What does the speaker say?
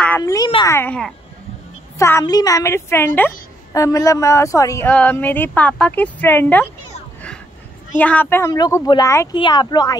Family में आए हैं, फैमिली में मेरे फ्रेंड, मतलब सॉरी मेरे पापा के फ्रेंड यहाँ पे हम लोग को बुलाया कि आप लोग।